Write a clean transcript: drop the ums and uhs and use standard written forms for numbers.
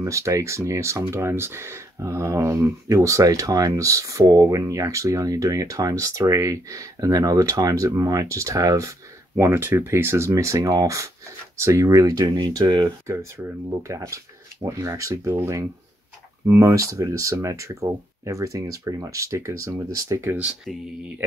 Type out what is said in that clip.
Mistakes in here. Sometimes it will say times 4 when you're actually only doing it times 3, and then other times it might just have one or two pieces missing off. So you really do need to go through and look at what you're actually building. Most of it is symmetrical. Everything is pretty much stickers, and with the stickers, the